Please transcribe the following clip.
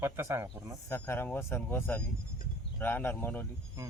पत्ता सांगा पूर्ण. सखाराम वसंत गोसावी, राहणार मनोली.